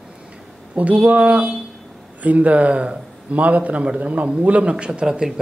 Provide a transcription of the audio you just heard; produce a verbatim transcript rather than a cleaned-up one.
பொதுவாக இந்த மாதத்தை நம்ம எடுத்தோம்னா மூலம் நட்சத்திரத்தில்.